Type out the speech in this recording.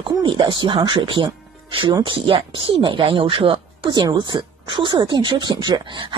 公里的续航水平，使用体验媲美燃油车。不仅如此，出色的电池品质还。